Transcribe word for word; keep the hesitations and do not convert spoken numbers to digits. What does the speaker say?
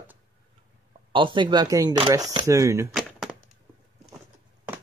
I'll think about getting the rest soon.